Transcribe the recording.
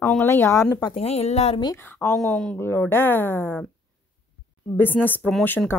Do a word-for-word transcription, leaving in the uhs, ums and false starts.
அவங்கெல்லாம் யாருன்னு பார்த்தீங்கன்னா எல்லாருமே அவங்கவுங்களோட பிஸ்னஸ் ப்ரொமோஷனுக்காக.